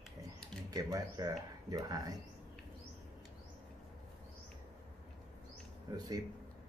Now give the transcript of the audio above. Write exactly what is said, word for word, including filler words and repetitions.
นี่เก็บไว้เผื่อเดี๋ยวหาย ดูซิป